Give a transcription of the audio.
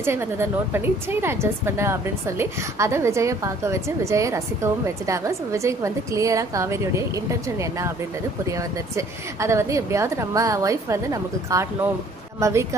விஜய் வந்ததை நோட் பண்ணி chain adjust பண்ண அப்படின்னு சொல்லி அதை விஜயை பார்க்க வச்சு விஜயை ரசிக்கவும் வச்சுட்டாங்க. ஸோ விஜய்க்கு வந்து கிளியராக காவேரியோடைய இன்டென்ஷன் என்ன அப்படின்றது புரிய வந்துருச்சு. அதை வந்து எப்படியாவது நம்ம ஒய்ஃப் வந்து நமக்கு காட்டணும், நம்ம வீக்காக.